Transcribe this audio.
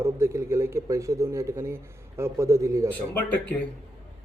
आरोप देखील केला की पैसे देऊन या ठिकाणी पदं दिली जातात. 100%.